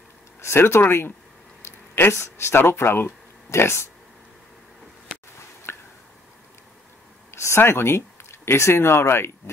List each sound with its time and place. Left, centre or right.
0.4 s speech: left
5.7 s drip: left
7.2 s speech: left